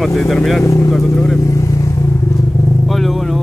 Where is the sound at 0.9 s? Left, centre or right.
Centre.